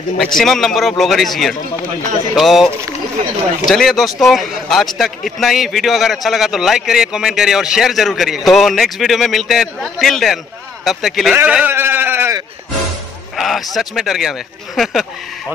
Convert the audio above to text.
Maximum number of blogger is here. तो चलिए दोस्तों, आज तक इतना ही। वीडियो अगर अच्छा लगा तो लाइक करिए, कमेंट करिए और शेयर जरूर करिए। तो नेक्स्ट वीडियो में मिलते हैं, टिल then तब तक के लिए सच में डर गया मैं।